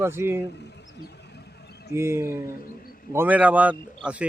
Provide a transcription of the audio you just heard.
আছি কি গমের আবাদ আছে।